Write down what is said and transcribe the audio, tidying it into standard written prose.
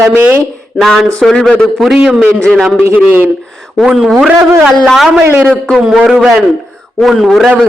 நான் சொல்வது புரியும் என்று நம்புகிறேன். உன் உறவு அல்லாமல் இருக்கும் ஒருவன் உன் உறவு.